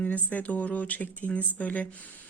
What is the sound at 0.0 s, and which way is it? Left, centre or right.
Speech, left.